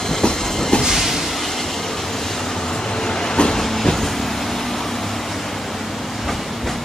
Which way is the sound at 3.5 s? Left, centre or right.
Centre.